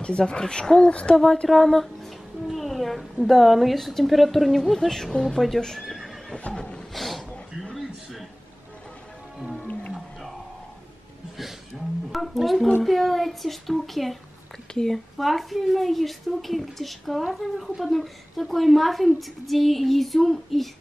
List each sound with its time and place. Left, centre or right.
0.2 s speech: centre
1.1 s a woman's voice: centre
4.7 s speech: centre
5.8 s neigh: centre
6.3 s neigh: left
6.9 s a sound: centre
12.1 s music: centre
12.8 s a woman's voice: centre
14.7 s speech: centre
15.1 s a woman's voice: centre